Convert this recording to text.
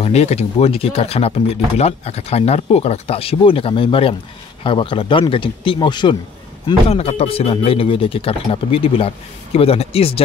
Ni ka jingbun jong ki karkhana pynmih dewbilat ha ka thaiñ Narpuh ka la ktah shibun ïa ka mei mariang, ha kaba ka la don ka jingtih mawshun. Ym tang na ka Top Cement hynrei na kiwei de ki karkhana pynmih dewbilat kiba don ha East.